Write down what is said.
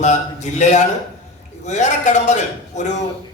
ജില്ലയാണ്. വേറെ കടമ്പകൾ ഒരു.